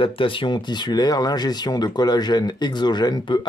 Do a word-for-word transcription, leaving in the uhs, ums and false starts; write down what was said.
Adaptation tissulaire, l'ingestion de collagène exogène peut